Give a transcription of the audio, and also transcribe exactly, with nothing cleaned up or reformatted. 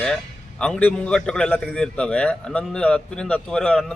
ಅಂಗಡಿ ಮುಂಗಟ್ಟುಗಳೆಲ್ಲ ತೆಗೆದಿರ್ತವೆ. ಹನ್ನೊಂದು ಹತ್ತರಿಂದ ಹತ್ತುವರೆ ಹನ್ನೊಂದು.